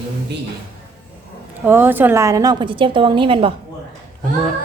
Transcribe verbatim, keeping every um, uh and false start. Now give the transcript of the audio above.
มันบี้ โอ้ส่วนหลายนะน้องเพิ่นสิเจ็บแตะวังนี้แม่นบ่ ผมเมื่อ